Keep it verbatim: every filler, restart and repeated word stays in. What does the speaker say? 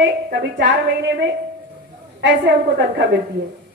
कभी चार महीने में, ऐसे हमको तनख्वाह मिलती है।